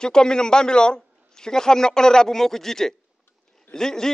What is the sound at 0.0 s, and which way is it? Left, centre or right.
A man's voice, centre.